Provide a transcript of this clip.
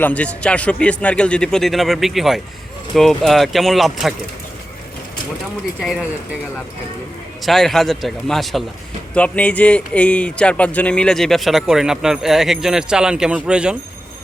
যে 400 পিস নারকেল যদি প্রতিদিন আপনার বিক্রি হয় তো কেমন লাভ থাকে? মোটামুটি 4000 টাকা লাভ থাকবে। 4000 টাকা, মাশাল্লাহ। তো আপনি এই যে এই 4-5 জনে মিলে যে ব্যবসাটা করেন, আপনার এক একজনের চালান কেমন প্রয়োজন?